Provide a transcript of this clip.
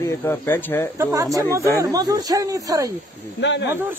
एक पेंच है। तो मजूर। मजूर।